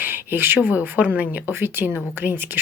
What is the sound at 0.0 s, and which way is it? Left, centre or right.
Speech, right.